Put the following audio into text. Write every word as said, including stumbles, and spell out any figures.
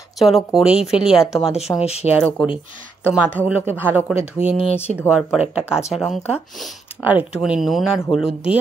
চলো করেই ফেলি আর তোমাদের সঙ্গে শেয়ারও করি। তো মাথাগুলোকে ভালো করে ধুয়ে নিয়েছি, ধোয়ার পর একটা কাঁচা লঙ্কা আর একটুখানি নুন আর হলুদ দিয়ে।